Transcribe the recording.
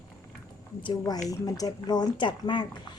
มันจะไหวมันจะร้อนจัดมาก